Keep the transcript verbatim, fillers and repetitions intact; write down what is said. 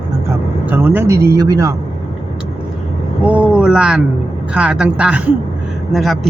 นะครับ ถนนยังดีๆอยู่พี่น้อง โอ้ร้านค้าต่างๆนะครับ